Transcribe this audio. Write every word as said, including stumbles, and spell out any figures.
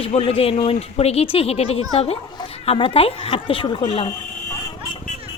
বললো যে no entry পড়ে গিয়েছে, হেঁটে হেঁটে যেতে হবে। আমরা তাই হাঁটতে শুরু করলাম।